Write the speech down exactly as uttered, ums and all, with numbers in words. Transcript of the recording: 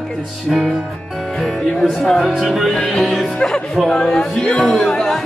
At you. It was hard to breathe. Thought of you.